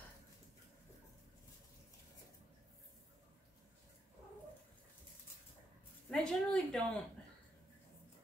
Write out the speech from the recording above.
And I generally don't.